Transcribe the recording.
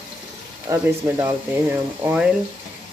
अब इसमें डालते हैं हम ऑयल।